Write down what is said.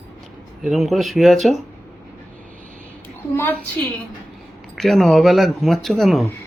এরকম করে শুয়ে আছো? ঘুমাচ্ছি। কেন অবেলা ঘুমাচ্ছ কেন?